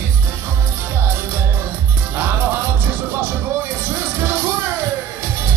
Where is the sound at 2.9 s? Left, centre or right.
Right.